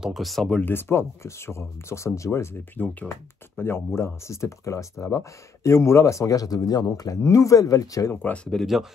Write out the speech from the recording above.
En tant que symbole d'espoir, donc sur Sandy Wells, et puis donc, de toute manière, Homura a insisté pour qu'elle reste là-bas, et Homura s'engage à devenir donc la nouvelle Valkyrie. Donc voilà, c'est bel et bien